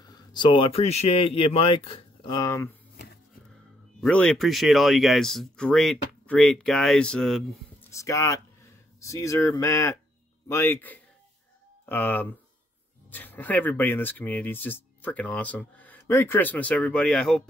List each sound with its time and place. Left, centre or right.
0.0 s speech: centre
4.0 s speech: centre
7.9 s speech: centre